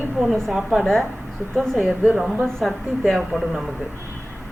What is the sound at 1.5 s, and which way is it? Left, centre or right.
Speech, centre.